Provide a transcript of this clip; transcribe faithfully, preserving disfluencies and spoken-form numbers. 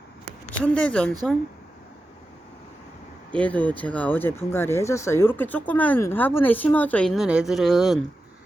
천대전송 얘도 제가 어제 분갈이 해줬어요. 요렇게 조그만 화분에 심어져 있는 애들은.